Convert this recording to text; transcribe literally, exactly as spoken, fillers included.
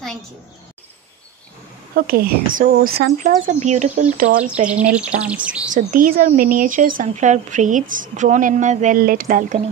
Thank you. Okay, so sunflowers are beautiful tall perennial plants. So these are miniature sunflower breeds grown in my well-lit balcony.